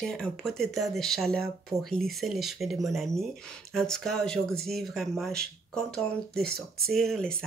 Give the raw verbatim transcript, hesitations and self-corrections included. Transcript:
Un protecteur de chaleur pour lisser les cheveux de mon ami. En tout cas, aujourd'hui, vraiment, je suis contente de sortir les.